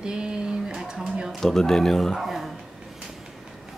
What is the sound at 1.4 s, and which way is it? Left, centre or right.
Speech, centre.